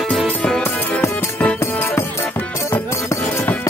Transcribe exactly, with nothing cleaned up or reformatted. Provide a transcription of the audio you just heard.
(no speech)